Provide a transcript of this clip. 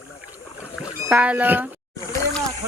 काय आलं?